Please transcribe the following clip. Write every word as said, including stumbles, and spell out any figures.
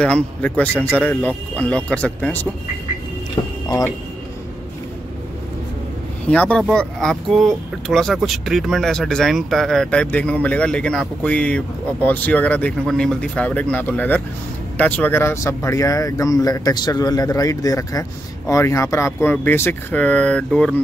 हम request sensor है, lock unlock कर सकते हैं इसको। और यहाँ पर आप, आपको थोड़ा सा कुछ ट्रीटमेंट ऐसा डिज़ाइन टाइप देखने को मिलेगा, लेकिन आपको कोई पॉलिसी वगैरह देखने को नहीं मिलती, फैब्रिक ना तो लेदर टच वगैरह सब बढ़िया है, एकदम टेक्सचर जो है लेदराइट दे रखा है। और यहाँ पर आपको बेसिक डोर।